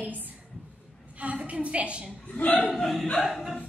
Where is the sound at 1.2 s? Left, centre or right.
Right.